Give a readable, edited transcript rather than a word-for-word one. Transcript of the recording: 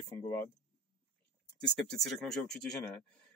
Fungovat. Ty skeptici řeknou, že určitě, že ne.